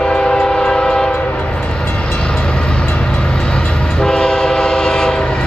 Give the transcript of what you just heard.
(no speech)